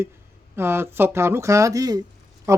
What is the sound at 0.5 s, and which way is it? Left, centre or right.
A man's voice, centre.